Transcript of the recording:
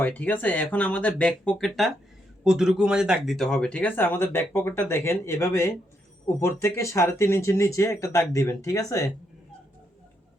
ঠিক আছে? এখন আমাদের ব্যাক পকেটটা কতটুকু মাঝে দাগ দিতে হবে, ঠিক আছে? আমাদের ব্যাক পকেটটা দেখেন, এভাবে উপর থেকে 3.5 ইঞ্চির নিচে একটা দাগ দিবেন, ঠিক আছে?